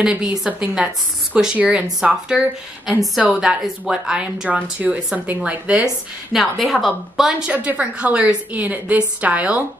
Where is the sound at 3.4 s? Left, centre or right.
Centre.